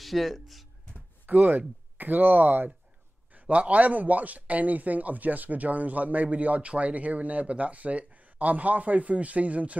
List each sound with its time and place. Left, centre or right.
0.0 s speech: centre
1.2 s speech: right
3.3 s speech: right